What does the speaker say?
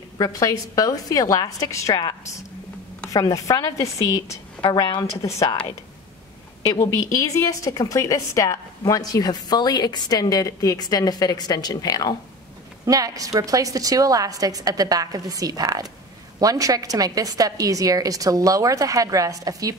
Replace both the elastic straps from the front of the seat around to the side. It will be easiest to complete this step once you have fully extended the Extendifit extension panel. Next, replace the two elastics at the back of the seat pad. One trick to make this step easier is to lower the headrest a few